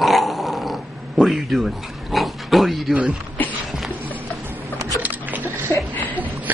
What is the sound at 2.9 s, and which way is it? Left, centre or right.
Speech, centre.